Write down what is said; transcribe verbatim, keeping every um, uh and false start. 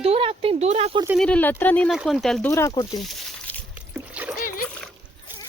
ದೂರ ಹಾಕ್ತೀನಿ, ದೂರ ಹಾಕೊಡ್ತೀನಿ. ಇರಲ್ಲ, ಹತ್ರ ನೀನು ಹಾಕೊಂತೆ, ಅಲ್ಲಿ ದೂರ ಹಾಕೊಡ್ತೀನಿ.